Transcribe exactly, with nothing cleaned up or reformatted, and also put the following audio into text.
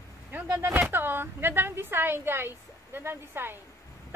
Yung ganda nito, oh. Ganda ng design, guys. Ganda ng design.